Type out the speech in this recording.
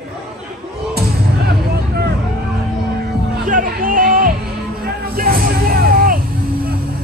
Get a wall! Get a wall!